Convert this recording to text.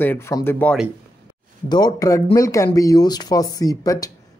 From the body. Though treadmill can be used for CPET,